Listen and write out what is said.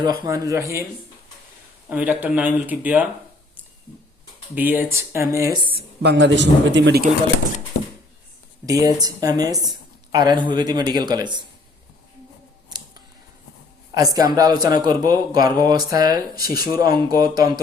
Rahman রহিম। আমি doctor Naimul Kibria, BHMS, Bangladesh homeopathy medical college, DHMS, RN homeopathy medical college. আজকে আমরা আলোচনা করব গর্ভাবস্থায় শিশুর অঙ্গতন্ত্র।